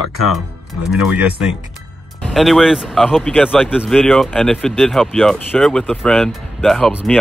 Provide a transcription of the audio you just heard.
.com. Let me know what you guys think. Anyways, I hope you guys liked this video, and if it did help you out, share it with a friend. That helps me